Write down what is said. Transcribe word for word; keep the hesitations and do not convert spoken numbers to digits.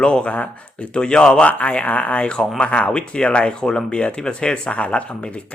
โลกอะฮะหรือตัวย่อว่า ไอ อาร์ ไอ ของมหาวิทยาลัยโคลัมเบียที่ประเทศสหรัฐอเมริกา